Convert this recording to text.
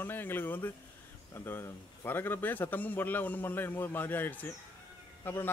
உடனே எங்களுக்கு வந்து அந்த பறக்கிறப்பயே சத்தமும் போடல, ஒன்றும் பண்ணல, என்னமோ ஒரு மாதிரி ஆயிடுச்சு. அப்புறம்.